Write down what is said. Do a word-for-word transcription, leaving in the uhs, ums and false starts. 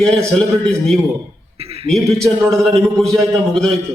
Celebrities ನೀವು. ನೀವು picture ನೋಡಿದ್ರೆ ನಿಮಗೆ ಖುಷಿ ಆಯ್ತಾ, ಮುಗ್ದೋಯ್ತು.